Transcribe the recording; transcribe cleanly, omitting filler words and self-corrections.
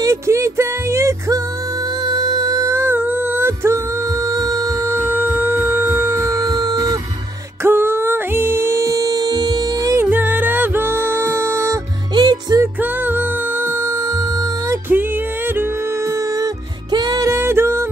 生きてゆこうと。恋ならばいつかは消えるけれど。